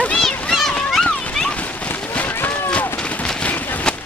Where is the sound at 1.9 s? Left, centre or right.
Left.